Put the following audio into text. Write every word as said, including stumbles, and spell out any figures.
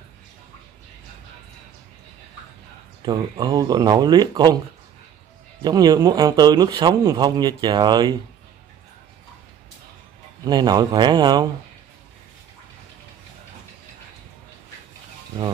Trời ơi, con nội liếc con giống như muốn ăn tươi nước sống Phong vậy trời. Nay nội khỏe không? Rồi.